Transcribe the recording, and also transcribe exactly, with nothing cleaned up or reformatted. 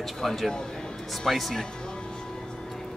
Pungent, spicy.